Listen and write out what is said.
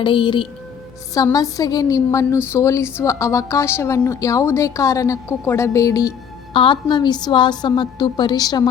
ನಡೆಯಿರಿ. ಸಮಸ್ಯೆಗೆ ನಿಮ್ಮನ್ನು ಸೋಲಿಸುವ ಅವಕಾಶವನ್ನು ಯಾವುದೇ ಕಾರಣಕ್ಕೂ ಕೊಡಬೇಡಿ. ಆತ್ಮವಿಶ್ವಾಸ ಮತ್ತು ಪರಿಶ್ರಮ.